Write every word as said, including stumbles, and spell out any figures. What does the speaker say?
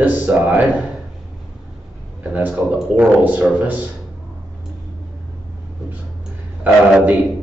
This side, and that's called the oral surface. Oops. Uh, the